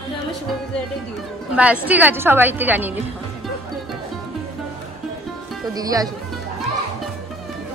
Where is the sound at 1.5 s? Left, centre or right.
Centre.